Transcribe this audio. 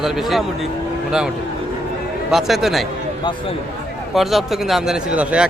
বাজার বেশি? মোটামুটি। বাচ্চাই তো নাই, পর্যাপ্ত কিন্তু আমদানি ছিল দর্শক।